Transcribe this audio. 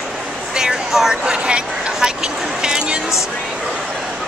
There are good hiking companions.